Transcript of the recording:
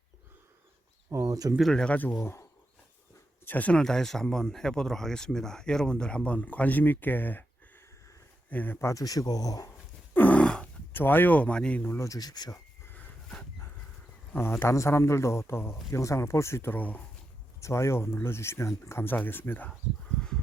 준비를 해가지고 최선을 다해서 한번 해보도록 하겠습니다. 여러분들 한번 관심 있게 봐주시고 좋아요 많이 눌러 주십시오. 다른 사람들도 또 영상을 볼 수 있도록 좋아요 눌러 주시면 감사하겠습니다.